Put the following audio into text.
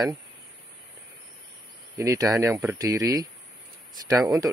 Ini dahan yang berdiri. Sedang untuk